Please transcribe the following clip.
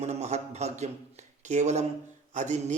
మన మహద్భాగ్యం. కేవలం అది.